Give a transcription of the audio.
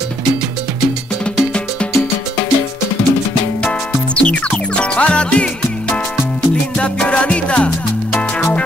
Para ti, linda piuranita.